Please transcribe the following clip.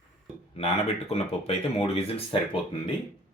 నానబెట్టుకున్న పప్పు అయితే 3 విజిల్స్ సరిపోతుంది.